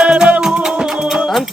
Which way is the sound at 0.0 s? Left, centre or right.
Right.